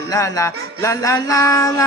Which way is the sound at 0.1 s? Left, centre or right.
Centre.